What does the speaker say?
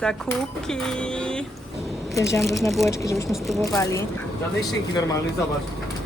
Zakupki. Ja wziąłem różne bułeczki, żebyśmy spróbowali. Żadnej szynki normalnej, zobacz.